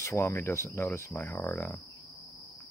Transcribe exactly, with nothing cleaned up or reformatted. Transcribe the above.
Swami doesn't notice my hard on.